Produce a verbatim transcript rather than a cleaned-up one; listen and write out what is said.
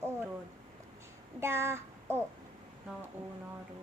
โอด โดด ดาโอ นออูนอโด